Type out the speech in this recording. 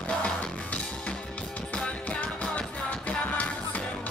Сколько можно танцевать?